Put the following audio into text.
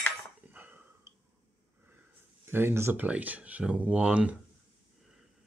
Okay, another plate. So 1,